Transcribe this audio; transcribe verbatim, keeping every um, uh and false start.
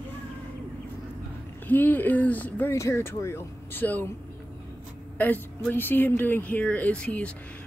He is very territorial. So, as what you see him doing here is he's